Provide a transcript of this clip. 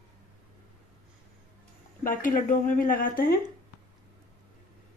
बाकी लड्डुओं में भी लगाते हैं।